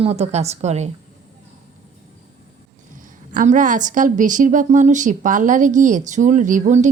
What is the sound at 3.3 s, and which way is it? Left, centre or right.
A woman's voice, right.